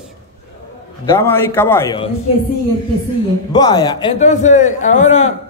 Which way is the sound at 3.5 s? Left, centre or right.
Centre.